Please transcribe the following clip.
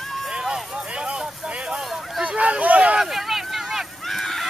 He's running, he's running.